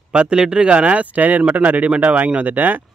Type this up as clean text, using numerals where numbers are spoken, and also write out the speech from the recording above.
10 லிட்டருக்கான strainer மட்டும் நான் ரெடிமேடாக வாங்கிட்டு வந்துட்டேன்.